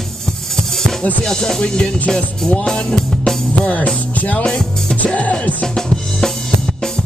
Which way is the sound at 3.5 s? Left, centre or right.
Left.